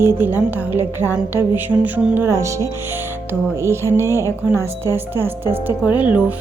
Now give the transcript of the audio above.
দিলাম, তাহলে ঘ্রাণটা ভীষণ সুন্দর আসে। তো এখানে এখন আস্তে আস্তে আস্তে আস্তে করে লো।